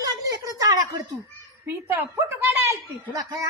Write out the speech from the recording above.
लागली इकडे चाळाकड तू? मी तर फोटो काढायला आलती. तुला काय?